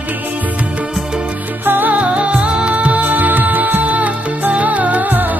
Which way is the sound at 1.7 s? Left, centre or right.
Right.